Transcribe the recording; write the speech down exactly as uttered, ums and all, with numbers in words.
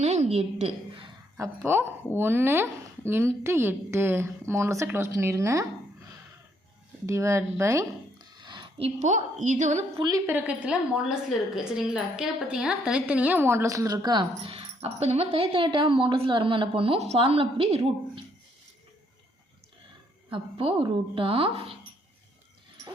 எட்டு. அப்போது ஒன்று இன்ட்டு எட்டு, மாடலஸை க்ளோஸ் பண்ணிடுங்க. டிவைட் பை, இப்போது இது வந்து புள்ளி பெருக்கத்தில் மாடலஸில் இருக்குது, சரிங்களா? கீழே பார்த்தீங்கன்னா தனித்தனியாக மாடலஸில் இருக்கா? அப்போ இந்த மாதிரி தனித்தனி டேர்ம் மாடலஸில் வரும்போது என்ன பண்ணும்? ஃபார்முலா படி ரூட். அப்போது ரூட் ஆஃப்.